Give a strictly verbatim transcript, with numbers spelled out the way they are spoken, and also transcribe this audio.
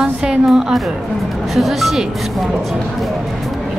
弾性のある涼しいスポンジ。